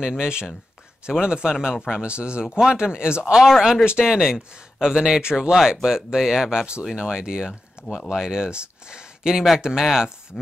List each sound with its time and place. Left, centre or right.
0.0 s speech: centre
10.3 s chopping: centre